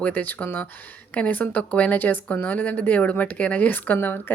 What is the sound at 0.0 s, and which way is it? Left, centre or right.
A woman's voice, left.